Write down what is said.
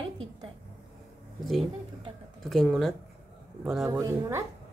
තිත්තයි. ඉතින් දුකෙන් වුණත් බලාපොරොත්තු දුකෙන් වුණත්.